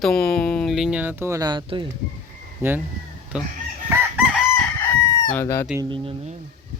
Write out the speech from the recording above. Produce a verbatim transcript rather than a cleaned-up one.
Itong linya na to, wala to eh. Yan, to. Ah, dati yung linya na yan.